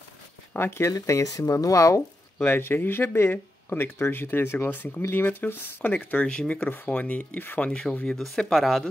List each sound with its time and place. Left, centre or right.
0.5 s speech: left
0.9 s speech: left
2.3 s speech: left; by 7.2 s centre
7.3 s speech: left
7.9 s speech: left
8.2 s speech: centre